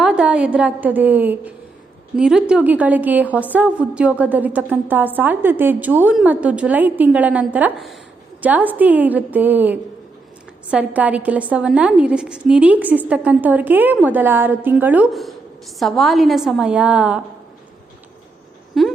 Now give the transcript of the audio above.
ಎದುರಾಗ್ತದೆ. ನಿರುದ್ಯೋಗಿಗಳಿಗೆ ಹೊಸ ಉದ್ಯೋಗ ದೊರೆತಕ್ಕಂಥ ಸಾಧ್ಯತೆ ಜೂನ್ ಮತ್ತು ಜುಲೈ ತಿಂಗಳ ನಂತರ ಜಾಸ್ತಿ ಇರುತ್ತೆ. ಸರ್ಕಾರಿ ಕೆಲಸವನ್ನು ನಿರೀಕ್ಷಿಸ್ತಕ್ಕಂಥವ್ರಿಗೆ ಮೊದಲ 6 ತಿಂಗಳು ಸವಾಲಿನ ಸಮಯ.